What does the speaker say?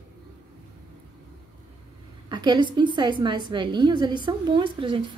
Aqueles pincéis mais velhinhos, eles são bons pra gente